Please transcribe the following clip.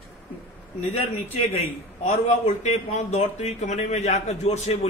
नजर नीचे गई और वह उल्टे पांव दौड़ती हुई कमरे में जाकर जोर से बोली।